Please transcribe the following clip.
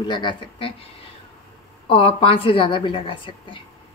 लगा सकते हैं और 5 से ज़्यादा भी लगा सकते हैं।